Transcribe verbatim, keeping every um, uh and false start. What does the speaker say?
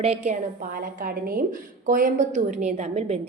എവിടെയൊക്കെയാണ്? പാലക്കാടിനെയും കോയമ്പത്തൂരിനെയും തമ്മിൽ ബന്ധിപ്പിക്കുന്നത്.